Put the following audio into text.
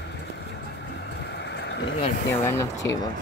Es divertido ver los chivos.